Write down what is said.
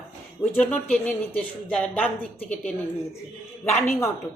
ওই জন্য টেনে নিতে সুবিধা, ডান দিক থেকে টেনে নিয়েছে, রানিং অটো।